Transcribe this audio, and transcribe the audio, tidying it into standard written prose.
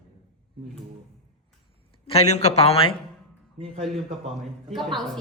ไม่รู้ ใครลืมกระเป๋าไหม มีใครลืมกระเป๋าไหม กระเป๋า